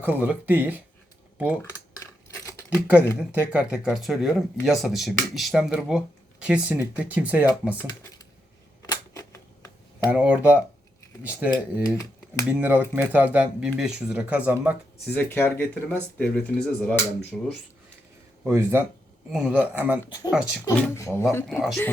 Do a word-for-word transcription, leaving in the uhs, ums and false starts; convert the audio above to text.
Akıllılık değil. Bu, dikkat edin. Tekrar tekrar söylüyorum. Yasa dışı bir işlemdir bu. Kesinlikle kimse yapmasın. Yani orada işte e, bin liralık metalden bin beş yüz lira kazanmak size kar getirmez. Devletimize zarar vermiş oluruz. O yüzden bunu da hemen açıklayayım. Vallahi açma.